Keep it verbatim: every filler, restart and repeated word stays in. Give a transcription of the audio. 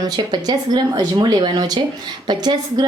છે. પચાસ ગ્રામ અજમો લેવાનો છે. પચાસ ગ્રામ.